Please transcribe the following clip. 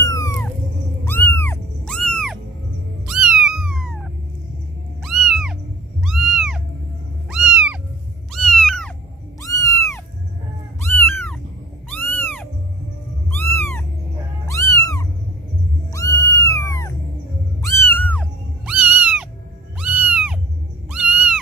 (no speech)